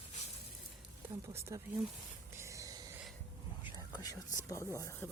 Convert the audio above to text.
Tam postawiłem. Może jakoś od spodu, ale chyba.